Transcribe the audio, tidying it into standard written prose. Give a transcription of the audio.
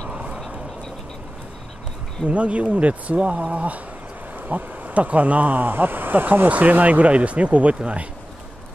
うなぎオムレツはあったかな、あったかもしれないぐらいですね。よく覚えてない。